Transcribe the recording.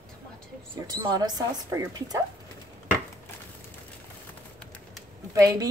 Your tomato sauce for your pizza. Baby.